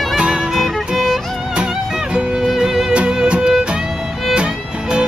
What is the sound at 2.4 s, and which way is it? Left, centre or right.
Music, centre.